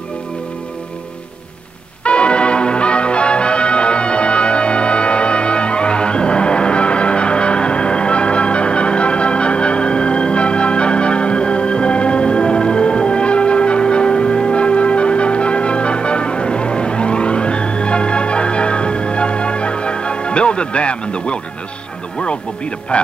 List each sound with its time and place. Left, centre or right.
2.0 s music: left